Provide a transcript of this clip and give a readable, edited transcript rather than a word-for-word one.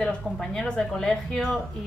De los compañeros de colegio.